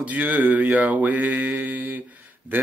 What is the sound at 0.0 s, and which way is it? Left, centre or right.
Speech, right.